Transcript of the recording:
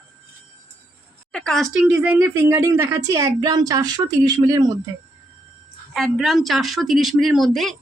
একটা কাস্টিং ডিজাইনের ফিঙ্গারিং দেখাচ্ছি 1 গ্রাম 430 মিলির মধ্যে, 1 গ্রাম 430 মিলির মধ্যে।